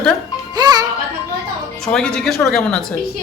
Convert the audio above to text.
এটা? সবাইকে জিজ্ঞেস করো কেমন আছে।